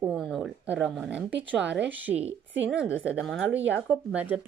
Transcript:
Unul rămâne în picioare și, ținându-se de mâna lui Iacob, merge.